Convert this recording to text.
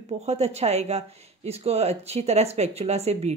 बहुत अच्छा आएगा। इसको अच्छी तरह स्पैचुला से बीट।